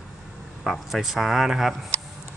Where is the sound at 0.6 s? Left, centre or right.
Centre.